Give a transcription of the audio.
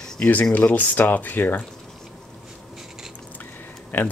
Using the little stop here. And